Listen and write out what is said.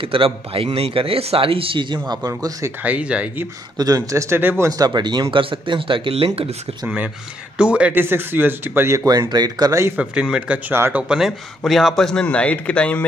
की तरह बाइंग नहीं करें। ये सारी चीज़ें वहाँ पर उनको सिखाई जाएगी। तो जो इंटरेस्टेड है वो इंस्टा पर डीएम कर सकते हैं, इंस्टा के लिंक डिस्क्रिप्शन में। 286 USD पर ये कॉइन ट्रेड कर रहा है। ये 15 मिनट का चार्ट ओपन है और यहाँ पर इसने नाइट के टाइम में।